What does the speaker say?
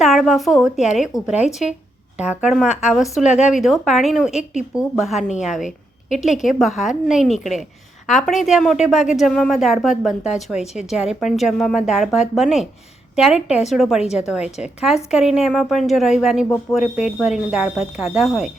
દાળ બાફો ત્યારે ઉભરાય છે? ઢાંકણમાં આ વસ્તુ લગાવી દો, પાણીનું એક ટીપું બહાર નહીં આવે, એટલે કે બહાર નહીં નીકળે. આપણે ત્યાં મોટે ભાગે જમવામાં દાળ ભાત બનતા જ હોય છે. જ્યારે પણ જમવામાં દાળ ભાત બને ત્યારે ટેસડો પડી જતો હોય છે. ખાસ કરીને એમાં પણ જો રવિવારની બપોરે પેટ ભરીને દાળ ભાત ખાધા હોય.